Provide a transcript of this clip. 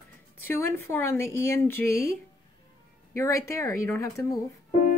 2 and 4 on the E and G. You're right there. You don't have to move.